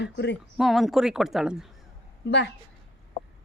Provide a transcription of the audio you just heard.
ಕುರಿ. ಹ್ಞೂ, ಒಂದು ಕುರಿ ಕೊಡ್ತಾಳಂತ. ಬಾ.